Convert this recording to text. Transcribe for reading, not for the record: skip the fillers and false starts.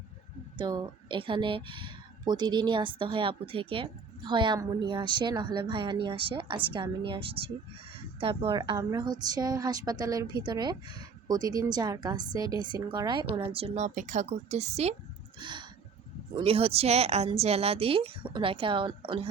তো এখানে প্রতিদিনই আসতে হয় আপু থেকে, হয় আম্মু নিয়ে আসে, না হলে ভাইয়া নিয়ে আসে। আজকে আমি নিয়ে আসছি। তারপর আমরা হচ্ছে হাসপাতালের ভিতরে প্রতিদিন যার কাছে ড্রেসিং করায় ওনার জন্য অপেক্ষা করতেছি। উনি হচ্ছে আঞ্জেলা দি, উনি।